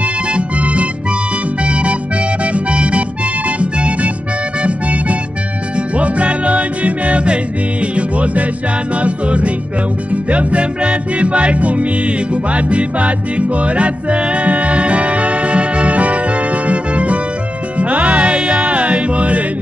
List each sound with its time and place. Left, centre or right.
0.0 s music: right